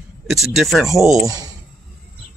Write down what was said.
It's a different hole.